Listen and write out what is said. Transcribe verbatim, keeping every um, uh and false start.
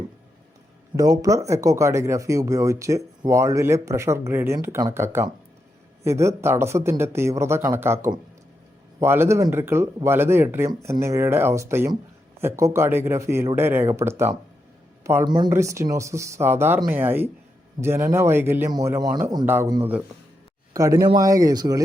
Doppler echocardiography ഉപയോഗിച്ച് വാൾവിലെ pressure gradient കണക്കാക്കാം. ഇത് തടസ്സത്തിൻ്റെ തീവ്രത കണക്കാക്കും. വലത് വെൻട്രിക്കിൾ, വലത് ഏട്രിയം എന്നിവയുടെ അവസ്ഥയും എക്കോകാർഡിയോഗ്രാഫിയിലൂടെ രേഖപ്പെടുത്താം. പൾമണറി സ്റ്റിനോസിസ് സാധാരണയായി ജനന വൈകല്യം മൂലമാണ് ഉണ്ടാകുന്നത്. കഠിനമായ കേസുകളിൽ.